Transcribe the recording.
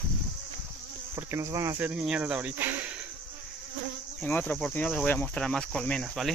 Porque nos van a hacer mierda ahorita. En otra oportunidad les voy a mostrar más colmenas, ¿vale?